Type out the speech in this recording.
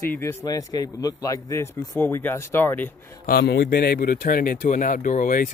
See, this landscape looked like this before we got started, and we've been able to turn it into an outdoor oasis.